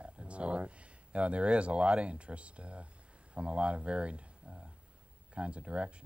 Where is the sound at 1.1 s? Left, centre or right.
Right.